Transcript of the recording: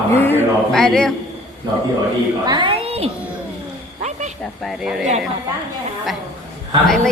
เดี๋ยวรอ ไปเร็ว รอพี่ออดี้ก่อน ไป ไปไป ไปเร็วเร็วเร็วไป ฮะ ไปไป.